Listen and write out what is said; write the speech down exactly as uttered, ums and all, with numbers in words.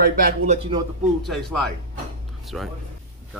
Right back, we'll let you know what the food tastes like. That's right.